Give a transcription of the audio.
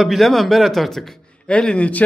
Bilemem Berat artık. Elini çek.